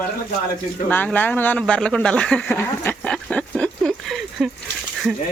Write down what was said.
నాకు లేకను కానీ బర్రెలకు ఉండాల.